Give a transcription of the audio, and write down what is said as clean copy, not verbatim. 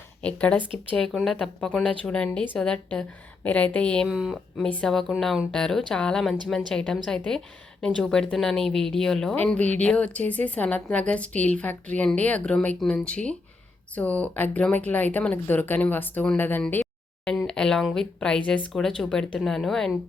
ఎక్కడ స్కిప్ చేయకుండా తప్పకుండా చూడండి, సో that మీరైతే ఏం మిస్ అవ్వకుండా ఉంటారు. చాలా మంచి మంచి ఐటమ్స్ అయితే నేను చూపెడుతున్నాను ఈ వీడియోలో. అండ్ వీడియో వచ్చేసి సనత్ నగర్ స్టీల్ ఫ్యాక్టరీ అండి, అగ్రోమెక్ నుంచి. సో అగ్రోమెక్లో అయితే మనకు దొరకని వస్తువు ఉండదండి. And along with prices కూడా చూపెడుతున్నాను. అండ్